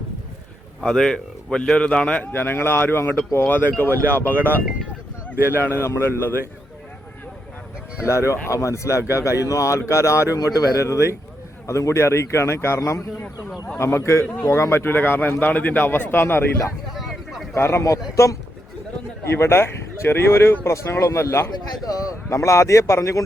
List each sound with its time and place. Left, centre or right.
0.8 s speech: centre
2.3 s speech: left
4.4 s speech: right
5.5 s speech: left
8.0 s speech: left
10.3 s a man's voice: left
10.8 s speech: left
16.9 s vehicle: centre
17.5 s speech: left
19.2 s speech: left
21.7 s speech: left